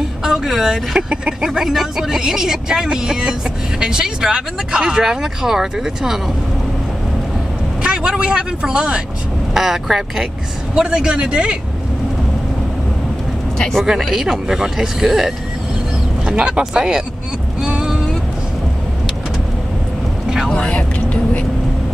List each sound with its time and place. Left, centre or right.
0.2 s speech: centre
7.8 s speech: centre
9.5 s speech: centre
10.7 s speech: centre
13.6 s speech: centre
13.8 s speech: centre
17.6 s a sound: centre
20.4 s vehicle: left